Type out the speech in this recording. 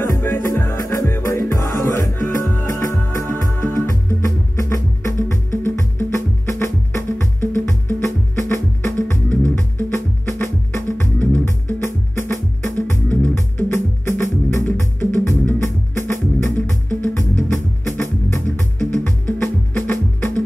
(no speech)